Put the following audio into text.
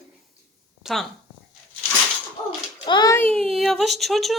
Tamam. Ay yavaş çocuğum.